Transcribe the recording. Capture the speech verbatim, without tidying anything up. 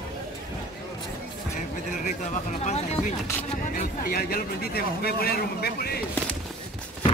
Mete el rito debajo de la panza, ya, ya lo prendiste, ve por él, ve por él.